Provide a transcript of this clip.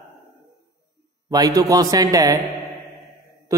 y तो constant है, तो।